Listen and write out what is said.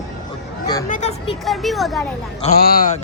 Okay. અમે તો speaker બી વગાડેલા. હા.